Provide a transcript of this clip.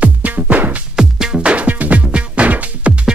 (no speech)